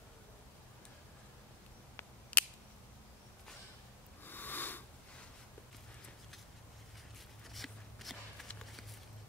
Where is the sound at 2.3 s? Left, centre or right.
Left.